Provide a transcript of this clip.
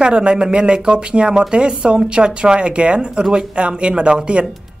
ករណីមិនមានលេខកូដផ្ញើមកទេសូមចុច try again រួច I'm in ម្ដងទៀត។